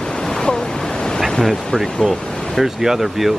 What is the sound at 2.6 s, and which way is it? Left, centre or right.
Speech, centre.